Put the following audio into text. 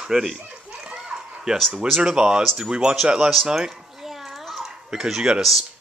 Pretty. Yes, The Wizard of Oz. Did we watch that last night? Yeah. Because you got a